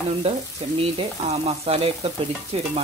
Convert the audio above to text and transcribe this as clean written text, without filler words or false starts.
ചെമ്മീന്റെ ആ മസാലയൊക്കെ പിടിച്ചൊരു.